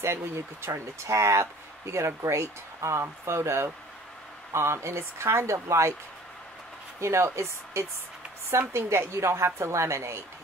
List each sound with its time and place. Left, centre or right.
0.0 s speech: right
7.0 s speech: right